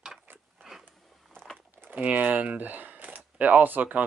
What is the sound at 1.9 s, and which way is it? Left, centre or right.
Speech, right.